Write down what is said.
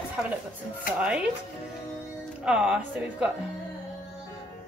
Let's have a look what's inside. Ah, so we've got